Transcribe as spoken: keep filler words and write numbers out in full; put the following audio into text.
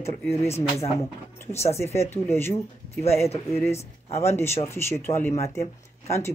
Être heureuse, mes amours. Tout ça se fait tous les jours. Tu vas être heureuse avant de sortir chez toi le matin. Quand tu